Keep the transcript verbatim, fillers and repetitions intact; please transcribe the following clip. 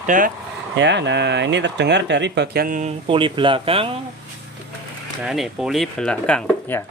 Ada ya. Nah, ini terdengar dari bagian puli belakang. Nah, ini puli belakang ya.